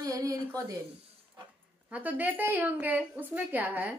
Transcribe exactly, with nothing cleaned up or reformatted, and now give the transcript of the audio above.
Any any क देनी। हाँ तो देते ही होंगे, उसमें क्या है।